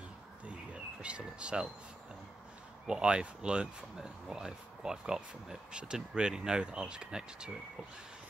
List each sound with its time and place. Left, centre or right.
1.0 s speech: centre
2.9 s speech: centre